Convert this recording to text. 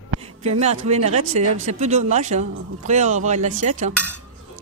Puis ma mère a trouvé une arête, c'est un peu dommage, hein. On pourrait avoir l'assiette. Hein.